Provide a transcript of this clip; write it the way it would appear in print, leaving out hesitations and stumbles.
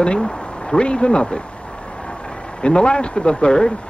Inning, 3-0. In the last of the third,